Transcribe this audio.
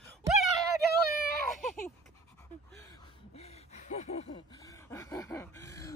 What are you doing?